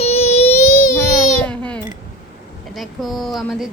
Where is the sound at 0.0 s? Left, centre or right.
Left.